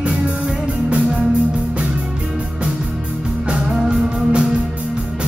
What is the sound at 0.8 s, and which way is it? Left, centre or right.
Music, right.